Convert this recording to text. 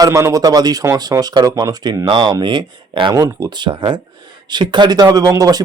মানবতাবাদী সমাজ সংস্কারক মানুষটির নামে এমন কুৎসা। হ্যাঁ, শিক্ষা দিতে হবে বঙ্গবাসী।